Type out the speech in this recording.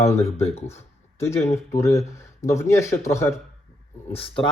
Byków. Tydzień, który no wniesie trochę strachu.